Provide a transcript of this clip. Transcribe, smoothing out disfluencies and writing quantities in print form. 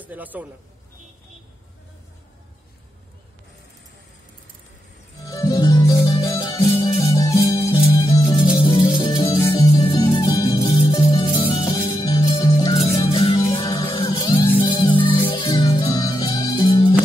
De la zona.